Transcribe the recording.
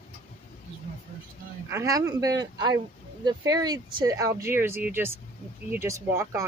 This is my first time. I haven't been. The ferry to Algiers, you just walk on.